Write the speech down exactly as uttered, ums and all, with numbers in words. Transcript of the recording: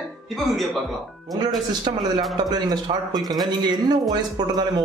இப்போ வீடியோ பார்க்கலாம். உங்களோட சிஸ்டம் அல்லது லேப்டாப்ல நீங்க ஸ்டார்ட் போய்க்கோங்க. நீங்க என்ன ஓஎஸ் போட்டிருந்தாலும்.